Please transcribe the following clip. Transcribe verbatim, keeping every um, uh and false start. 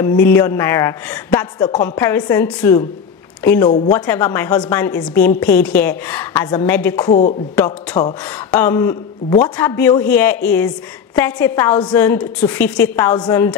A million naira. That's the comparison to, you know, whatever my husband is being paid here as a medical doctor. Um, water bill here is thirty thousand to fifty thousand.